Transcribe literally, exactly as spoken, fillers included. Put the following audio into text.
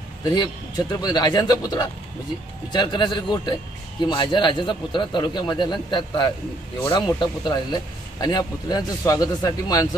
तर हे छत्रपती राजांचा पुतळा म्हणजे विचार करण्यासारखी गोष्ट आहे की माझ्या राजाचा पुतळा तालुक्यामध्ये आला आणि त्या ता- एवढा मोठा पुतळा आलेला आहे आणि या पुतळ्यांच्या स्वागतासाठी माणसं.